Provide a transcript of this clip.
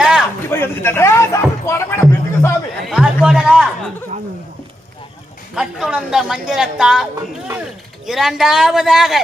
கட்டுணர்ந்த மந்திரத்தால் இரண்டாவதாக.